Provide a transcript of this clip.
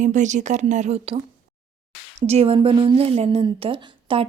भजी करणार होतो. जेवण बनवून झाल्यानंतर ताट.